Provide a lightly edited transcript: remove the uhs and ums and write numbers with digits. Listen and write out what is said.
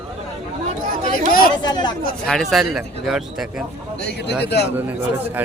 4.5 lakh. Viewers দেখেন, 10 মতন গরু।